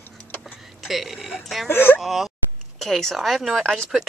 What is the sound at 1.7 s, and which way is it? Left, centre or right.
Speech, left.